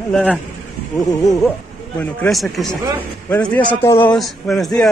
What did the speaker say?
Hola. Bueno, crece que sí. Buenos días a todos. Buenos días.